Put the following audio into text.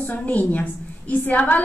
Son niñas y se avala.